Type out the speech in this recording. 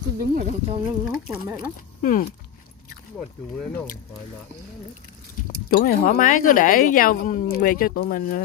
Cứ đứng ở đằng sau lưng nó hút là mệt lắm. Ừ. Chủ này thoải mái, cứ để giao việc cho tụi mình.